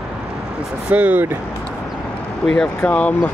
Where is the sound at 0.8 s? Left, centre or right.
Right.